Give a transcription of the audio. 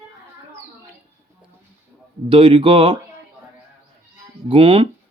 দৈর্ঘ্য গুণ।